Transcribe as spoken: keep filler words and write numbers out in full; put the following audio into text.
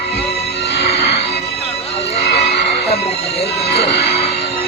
Tamriki.